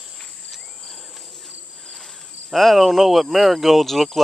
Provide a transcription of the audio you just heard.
I don't know what marigolds look